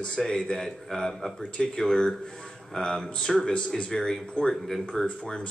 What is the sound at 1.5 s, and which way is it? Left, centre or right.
A man's voice, centre.